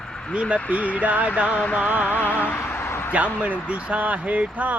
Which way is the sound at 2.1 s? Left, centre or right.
Left.